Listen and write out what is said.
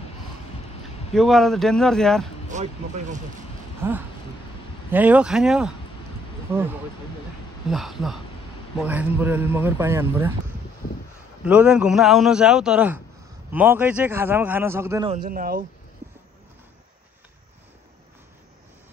यो उकालो त डेन्जर थियो यार। यहीँ हो खाने हो। ल ल मकै खाइदिनु पऱ्यो, अलि मकै पानी हान्नु पऱ्यो। लोधेन घुम्न आउन चाहिँ आऊ, तर मकै चाहिँ खाजामा खान सक्दैन भन्छ, नआऊ।